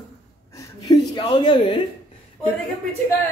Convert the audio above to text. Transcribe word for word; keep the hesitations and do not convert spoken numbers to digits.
पीयूष क्या हो गया बे? और देखिए पीछे का।